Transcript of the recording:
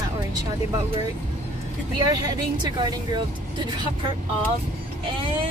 Orange County, but we are heading to Garden Grove to drop her off. And